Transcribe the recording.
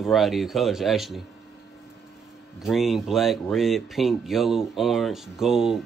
Variety of colors, actually. Green, black, red, pink, yellow, orange, gold,